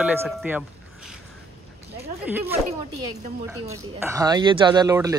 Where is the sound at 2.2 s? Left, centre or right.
Centre.